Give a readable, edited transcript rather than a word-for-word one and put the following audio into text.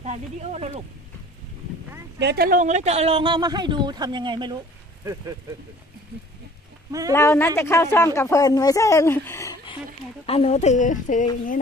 ถ่ายวิดีโอแล้วลูก เดี๋ยวจะลงแล้วจะลองเอามาให้ดูทำยังไงไม่รู้ เราน่าจะเข้าช่องกับเพลินไม่ใช่ อันหนูถืออย่างนี้.